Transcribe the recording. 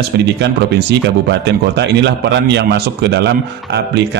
Pendidikan Provinsi, Kabupaten, Kota. Inilah peran yang masuk ke dalam aplikasi.